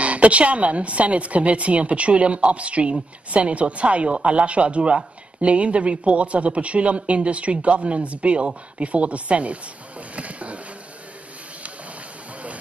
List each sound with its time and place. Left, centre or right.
0.0 s a woman's voice: right